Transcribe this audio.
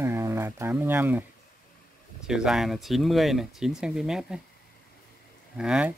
Là 85 này. Chiều dài là 90 này, 9 cm đấy. Đấy.